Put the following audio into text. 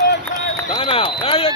Timeout. There you